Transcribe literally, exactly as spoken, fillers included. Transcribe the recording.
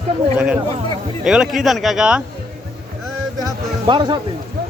দেখেন, এগুলো কি ধান কাকা? বারো সাথে।